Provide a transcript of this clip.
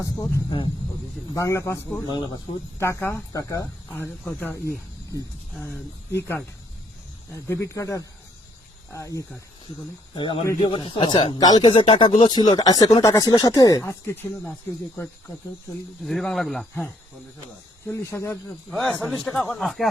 Passport, হ্যাঁ। Bangla passport, Bangla passport, টাকা, টাকা, আর কটা ই card, debit card আর ই কার্ড, কি বলে? আমার ভিডিও করতেছো? আচ্ছা, কালকে যে টাকাগুলো ছিল, আজকে কোনো টাকা ছিল সাথে? আজকে ছিল না, আজকে যে কত 40 বাংলাগুলা। হ্যাঁ, 40,000। আজকে।